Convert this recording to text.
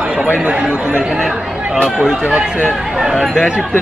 সবাই নতুন নতুন এখানে পরিচয় হচ্ছে। ডে শিফটে।